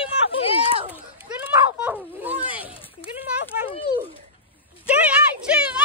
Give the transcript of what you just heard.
Yeah. Get the motherfucker. One. Get the motherfucker. 3, 8, 2.